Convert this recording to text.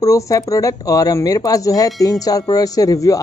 Proof है product. और मेरे पास जो है 3-4 प्रोडक्ट्स के रिव्यू।